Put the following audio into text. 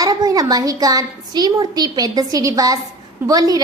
అరబోయిన మహికాంత్, శ్రీమూర్తి పెద్ద శ్రీనివాస్, బొల్లి.